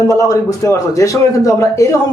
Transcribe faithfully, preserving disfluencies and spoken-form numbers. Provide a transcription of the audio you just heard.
ভালো করে বুঝতে পারছো, যে সময় কিন্তু আমরা এরকম।